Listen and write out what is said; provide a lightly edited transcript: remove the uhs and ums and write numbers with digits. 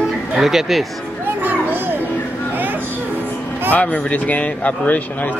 Look at this. I remember this game, Operation. I used